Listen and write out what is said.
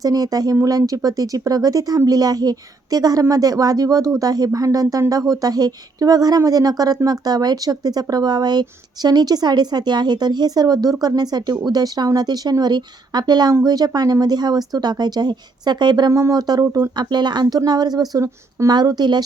येत आहे, मुलांची पतीची प्रगती थांबलेली आहे, ते घरामध्ये वादविवाद होत आहे, भांडण तंडा होत आहे किंवा घरामध्ये नकारात्मकता, वाईट शक्तीचा प्रभाव आहे, शनीची साडेसाती आहे, तर हे सर्व दूर करण्यासाठी उद्या श्रावणातील शनिवारी आपल्याला आंघोळीच्या पाण्यामध्ये ह्या वस्तू टाकायच्या आहे. सकाळी ब्रह्ममुहूर्तावर उठून आपल्याला अंथरुणावरच बसून मारुतीला.